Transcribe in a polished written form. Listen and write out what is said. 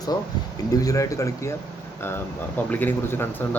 So ഇൻഡിവിജ്വലായിട്ട് കളിക്കുക, പബ്ലിക്കിനെ കുറിച്ച് concern.